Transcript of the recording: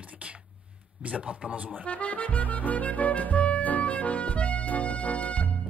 Bize patlamaz umarım.